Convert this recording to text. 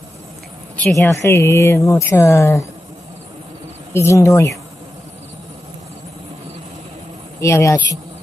这条黑鱼目测1斤多有，要不要去？